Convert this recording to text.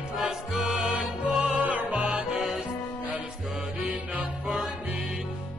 Was good for others, and it's good enough for me.